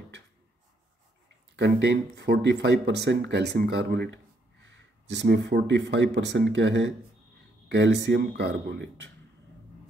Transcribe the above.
Contain 45% calcium carbonate, जिसमें 45% क्या है, कैल्शियम कार्बोनेट।